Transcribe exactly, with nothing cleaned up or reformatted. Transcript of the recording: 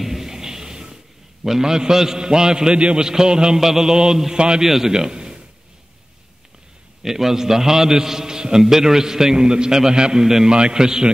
When my first wife, Lydia, was called home by the Lord five years ago, it was the hardest and bitterest thing that's ever happened in my Christian